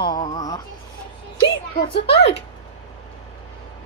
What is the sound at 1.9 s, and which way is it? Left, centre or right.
Speech, centre.